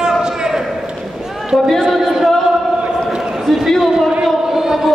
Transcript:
Победу одержал Цепилов Артем.